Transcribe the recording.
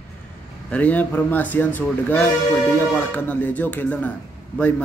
अरे ये फरमाइशियां छोड़ के बढ़िया बालकां ने ले जाओ खेलण भाई।